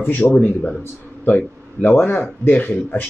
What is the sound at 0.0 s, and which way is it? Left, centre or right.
Speech, left.